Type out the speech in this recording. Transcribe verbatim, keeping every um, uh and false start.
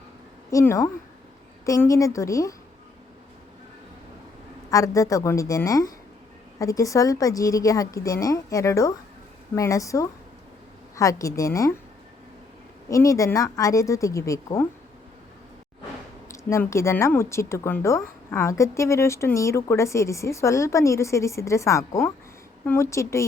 ಇನ್ನು ತೆಂಗಿನ ತುರಿ ಅರ್ಧ ತಗೊಂಡಿದ್ದೇನೆ. ಅದಕ್ಕೆ ಸ್ವಲ್ಪ ಜೀರಿಗೆ ಹಾಕಿದ್ದೇನೆ, ಎರಡು ಮೆಣಸು ಹಾಕಿದ್ದೇನೆ. ಇನ್ನು ಇದನ್ನು ಅರೆದು ತೆಗಿಬೇಕು. ನಮಗಿದನ್ನು ಮುಚ್ಚಿಟ್ಟುಕೊಂಡು ಅಗತ್ಯವಿರುವಷ್ಟು ನೀರು ಕೂಡ ಸೇರಿಸಿ, ಸ್ವಲ್ಪ ನೀರು ಸೇರಿಸಿದರೆ ಸಾಕು. ಮುಚ್ಚಿಟ್ಟು.